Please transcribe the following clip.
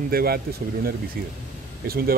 Debate sobre un herbicida, es un debate.